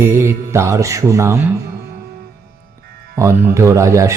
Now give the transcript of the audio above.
তার সুনাম। অন্ধ রাজা।